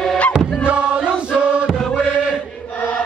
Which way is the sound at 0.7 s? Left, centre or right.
Right.